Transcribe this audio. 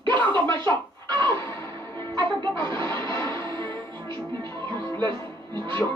Get out of my shop! Out! I said get out of my shop. Stupid, useless idiot.